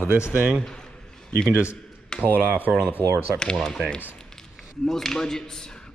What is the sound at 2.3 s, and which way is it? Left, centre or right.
Speech, right.